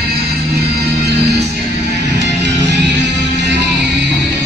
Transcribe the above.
(no speech)